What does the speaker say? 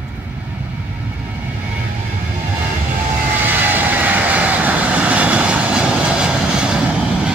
(no speech)